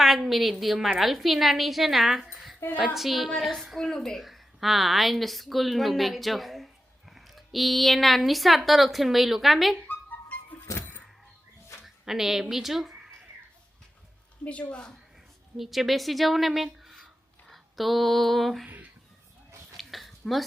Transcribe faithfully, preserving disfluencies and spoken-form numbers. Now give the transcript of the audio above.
પાંચ મિનિટ દો. મારા અલ્ફીનાની છે ને આ. પછી અમારા સ્કૂલનું બેગ. હા, આ એને સ્કૂલનું બેગ જો. ઈ એના નિશાળ તરફથી મળ્યું કાં બેન? અને બીજું? બીજું આ. નીચે બેસી જાઉં ને બેન, તો મસ્ત.